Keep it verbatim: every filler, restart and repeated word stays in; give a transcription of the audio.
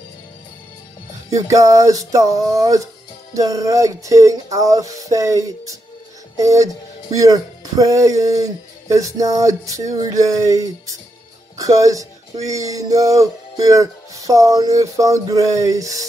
You've got stars directing our fate, and we're praying it's not too late, 'cause we know we're falling from grace.